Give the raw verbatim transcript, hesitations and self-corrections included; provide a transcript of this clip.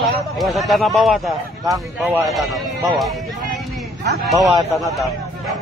Awas tanah bawah ta, Kang, bawa tanah, bawa. Bawa tanah ta.